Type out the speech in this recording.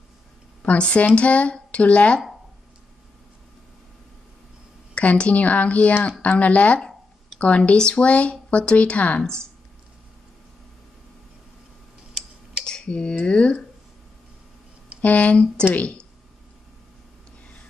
From center to left. Continue on here on the left, going this way for 3 times. 2 and 3.